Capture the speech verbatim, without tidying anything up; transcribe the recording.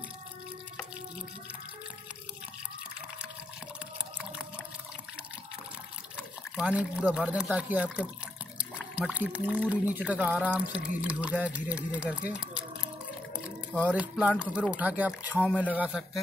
पानी पूरा भर दें ताकि आपके मट्टी पूरी नीचे तक आराम से गीली हो जाए धीरे धीरे करके। और इस प्लांट को फिर उठा के आप छांव में लगा सकते हैं।